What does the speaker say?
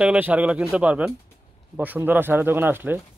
তাহলে শাড়িগুলো কিনতে পারবেন বসুন্ধরা শাড়ির দোকানে আসলে।